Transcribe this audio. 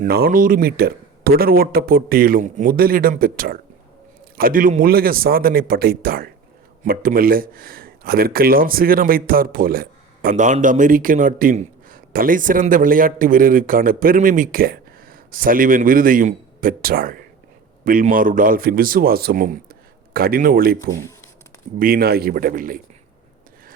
400 metre தொடர் ஓட்ட போட்டியிலும் முதலிடம் பெற்றாள். அதிலும் உலக சாதனை படைத்தாள். மட்டுமல்ல, அதற்கெல்லாம் சிகரம் வைத்தாற் போல அந்த ஆண்டு அமெரிக்க நாட்டின் தலை சிறந்த விளையாட்டு வீரருக்கான பெருமை மிக்க சலிவன் விருதையும் பெற்றாள். வில்மா ருடால்ஃபின் விசுவாசமும் கடின உழைப்பும் வீணாகிவிடவில்லை.